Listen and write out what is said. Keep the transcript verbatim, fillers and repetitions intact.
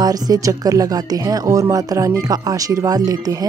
से चक्कर लगाते हैं और माता रानी का आशीर्वाद लेते हैं।